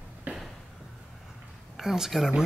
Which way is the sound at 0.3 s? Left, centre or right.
Right.